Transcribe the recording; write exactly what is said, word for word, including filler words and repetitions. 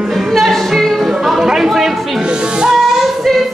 Nasceu Vai em frente, filho. Assim.